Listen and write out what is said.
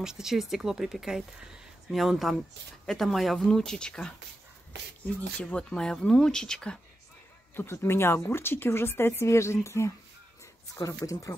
Что через стекло припекает. У меня вон там, это моя внучечка. Видите, вот моя внучечка. Тут вот у меня огурчики уже стоят свеженькие. Скоро будем пробовать.